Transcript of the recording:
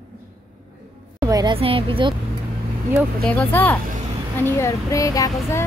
भइरहेछ यहाँ बिजोग। यो फुटेको छ अनि योहरू पुरै गएको छ।